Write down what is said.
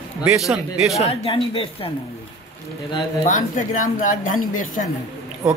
बेसन बेसन। राजधानी बेसन है, 500 ग्राम राजधानी बेसन है।